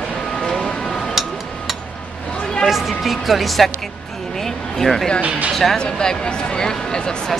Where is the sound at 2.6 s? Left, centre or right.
Centre.